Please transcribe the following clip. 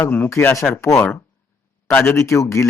মুখে আসার পর তা যদি কেউ গিলে।